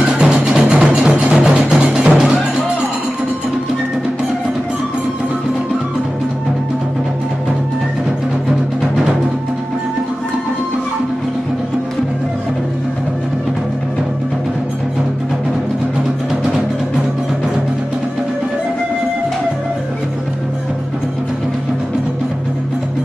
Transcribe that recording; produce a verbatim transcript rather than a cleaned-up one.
(no speech)